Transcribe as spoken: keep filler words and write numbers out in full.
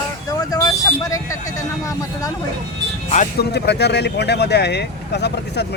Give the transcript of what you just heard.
जवळजवळ शंभर एक टक्के त्यांना म- मतदान होईल. आज तुमची प्रचार रॅली फोंड्यामध्ये आहे, कसा प्रतिसाद?